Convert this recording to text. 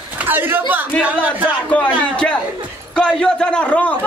अरे बा। निर्लज्जा कही के कहियो जना रंग।